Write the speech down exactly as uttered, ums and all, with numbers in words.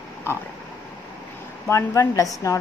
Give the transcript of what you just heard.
R. One one does not.